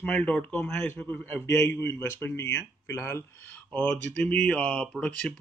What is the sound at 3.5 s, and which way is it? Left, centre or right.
Speech, left.